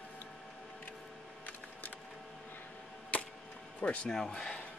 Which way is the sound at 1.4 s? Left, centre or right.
Left.